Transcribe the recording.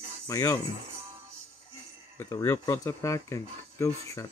My own. With a real Pronta Pack and Ghost Trap.